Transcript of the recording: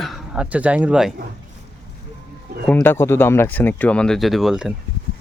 আচ্ছা জাহাঙ্গীর ভাই, কোনটা কত দাম রাখছেন একটু আমাদের যদি বলতেন।